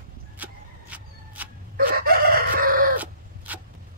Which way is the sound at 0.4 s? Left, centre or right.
Centre.